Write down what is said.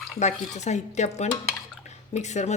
बाकीचं साहित्य आपण मिक्सरमध्ये.